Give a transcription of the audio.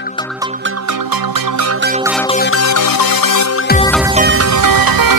(no speech)